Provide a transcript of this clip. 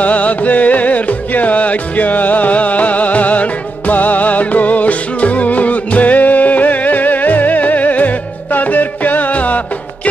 Αδέρφια κι αν μαλώσουνε, τα αδέρφια.